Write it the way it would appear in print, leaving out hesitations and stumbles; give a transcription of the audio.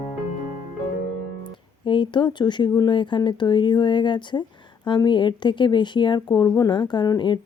এই তো চুষিগুলো এখানে তৈরি হয়ে গেছে। আমি এর থেকে বেশি আর করব না, কারণ এর